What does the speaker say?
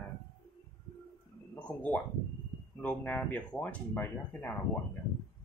Nó không gọn, nôm na việc khó trình bày cho thế nào là gọn cả.